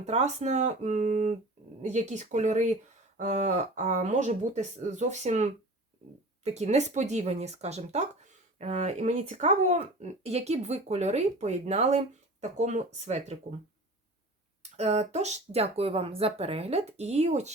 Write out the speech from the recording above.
Контрастна, якісь кольори, а може бути зовсім такі несподівані, скажімо так. І мені цікаво, які б ви кольори поєднали в такому светрику. Тож, дякую вам за перегляд і очікую.